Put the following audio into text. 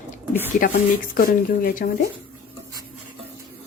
Biscuit आपण mix करून घेऊ याच्यामध्ये.